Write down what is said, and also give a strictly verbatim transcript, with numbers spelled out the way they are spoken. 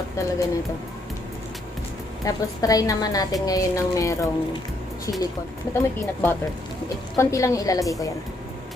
Talaga nito. Tapos, try naman natin ngayon ng merong chili con. Ba't may peanut butter? Eh, konti lang yung ilalagay ko yan.